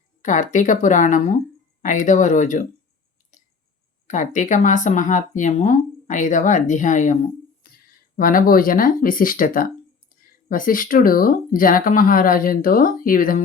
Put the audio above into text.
కార్తీక పురాణము 5వ రోజు. కార్తీక మాస మహాత్మ్యము 5వ అధ్యాయము. వనభోజన విశిష్టత. వశిష్ఠుడు జనక మహారాజుతో ఈ విధంగా.